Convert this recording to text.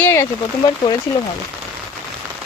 গেছে, প্রথমবার করেছিল ভালো।